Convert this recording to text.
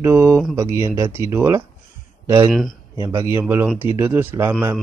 Bagi yang dah tidur lah. Dan yang bagi yang belum tidur tu, selamat.